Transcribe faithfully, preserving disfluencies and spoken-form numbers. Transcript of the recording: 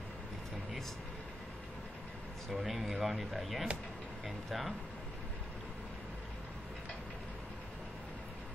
The thing is. So let me run it again. Enter.